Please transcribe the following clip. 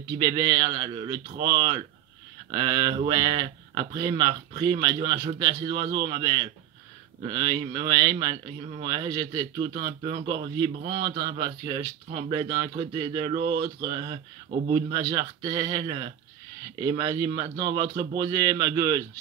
Petit bébert, là, le troll. Ouais. Après, il m'a repris, il m'a dit, on a chopé assez d'oiseaux, ma belle. Ouais, j'étais tout un peu encore vibrante, hein, parce que je tremblais d'un côté et de l'autre, au bout de ma jartelle. Et il m'a dit, maintenant, on va te reposer, ma gueuse.